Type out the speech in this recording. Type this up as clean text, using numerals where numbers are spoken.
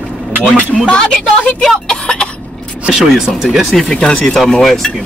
What? Dog, it don't hit you. Let me show you something. Let's see if you can see it on my white skin.